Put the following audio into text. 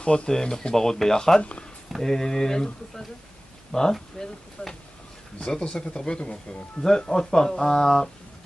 מחוברות ביחד. באיזו תקופה זה? מה? באיזו תקופה זה? זו תוספת הרבה יותר מאוחרת. זה עוד פעם.